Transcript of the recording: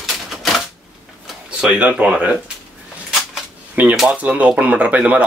So இதுதான் toner. நீங்கள் பாக்ஸில் வந்து ஓப்பன் பண்ணுறப்ப இந்த மாதிரி.